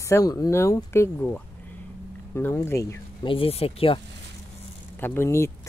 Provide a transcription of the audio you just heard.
Não pegou, não veio. Mas esse aqui, ó, tá bonito.